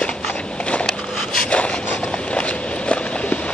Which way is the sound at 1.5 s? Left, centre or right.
Left.